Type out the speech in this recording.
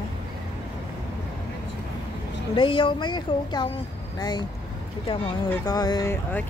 Đi vô mấy cái khu trong đây, để cho mọi người coi ở.